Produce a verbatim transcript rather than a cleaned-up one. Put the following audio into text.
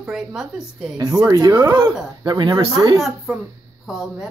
Celebrate Mother's Day. And who are you that we never see? I'm from Paul.